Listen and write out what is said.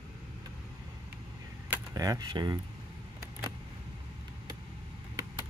Flashing.